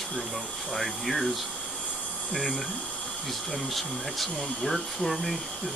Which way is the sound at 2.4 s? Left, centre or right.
Centre.